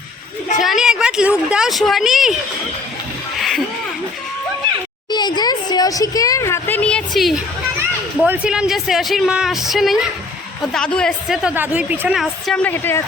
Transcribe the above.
সুহানি একবার লুক দাও সুহানি। এই যে শ্রেয়সীকে হাতে নিয়েছি, বলছিলাম যে শ্রেয়সীর মা আসছে নাই, ও দাদু এসছে, তো দাদুই পিছনে আসছে, আমরা হেঁটে যাচ্ছি।